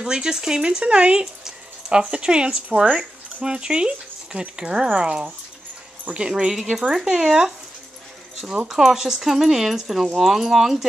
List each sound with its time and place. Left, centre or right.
0.0 s speech: centre
8.6 s speech: centre